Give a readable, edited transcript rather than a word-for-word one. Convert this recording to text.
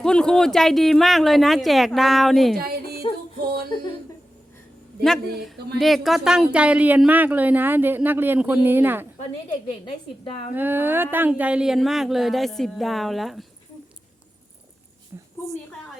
คุณครูใจดีมากเลยนะ แจกดาวนี่ ใจดีทุกคน นัก เด็กก็ตั้งใจเรียนมากเลยนะเด็กนักเรียนคนนี้น่ะ วันนี้เด็กๆได้10 ดาว เออ ตั้งใจเรียนมากเลยได้10 ดาวแล้ว พรุ่งนี้ค่อยเอา